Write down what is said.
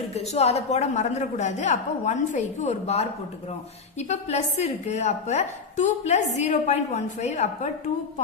இருக்கு. ஸோ அதை போட மறந்துடக்கூடாது. அப்போ 15க்கு ஒரு பார் போட்டுக்கிறோம். இப்போ பிளஸ் இருக்கு. அப்போ 2 + 0.15, அப்போ 2.